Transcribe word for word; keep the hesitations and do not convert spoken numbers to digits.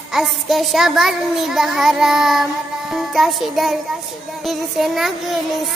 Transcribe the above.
আজকে সবার নিদাহারাম, চাষিদের ফিরছে না গেলে।